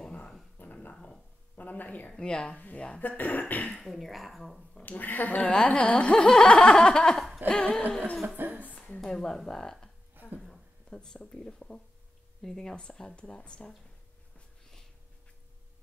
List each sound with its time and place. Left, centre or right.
0.6 s a sound: left
1.6 s speech: left
2.1 s speech: centre
3.8 s speech: centre
4.8 s speech: left
8.4 s a sound: right
8.7 s speech: centre
10.2 s a sound: right
10.9 s speech: centre